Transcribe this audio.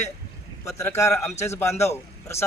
पत्रकार आमचेच बांधव प्रसाद.